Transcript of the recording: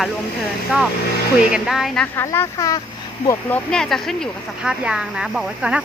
รวมเทิร์นก็คุยกันได้นะคะ ราคาบวกลบเนี่ยจะขึ้นอยู่กับสภาพยางนะ บอกไว้ก่อนถ้า